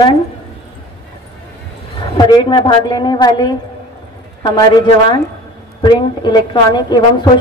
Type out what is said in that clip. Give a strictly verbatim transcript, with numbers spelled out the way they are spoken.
Parade में भाग लेने वाले हमारे जवान, प्रिंट, इलेक्ट्रॉनिक एवं सोशल।